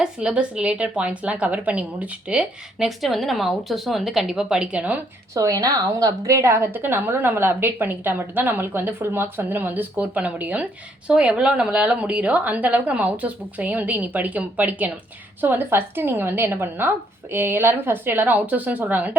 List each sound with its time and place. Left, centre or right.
0.0 s a woman's voice: centre
2.7 s speech: centre; by 4.9 s right
5.3 s a woman's voice: right